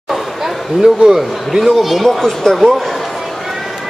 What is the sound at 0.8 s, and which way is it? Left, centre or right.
Speech, centre.